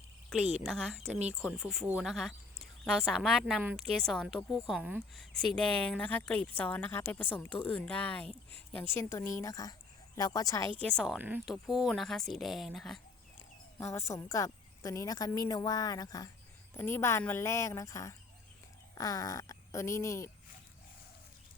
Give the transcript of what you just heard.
กลีบนะคะ จะมีขนฟูๆนะคะ เราสามารถนำเกสรตัวผู้ของสีแดงนะคะ กลีบซ้อนนะคะ ไปผสมตัวอื่นได้ อย่างเช่นตัวนี้นะคะ เราก็ใช้เกสรตัวผู้นะคะ สีแดงนะคะ มาผสมกับตัวนี้นะคะมิเนว่านะคะ ตัวนี้บานวันแรกนะคะ ตัวนี้นี่